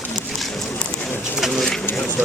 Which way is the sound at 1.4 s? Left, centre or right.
Centre.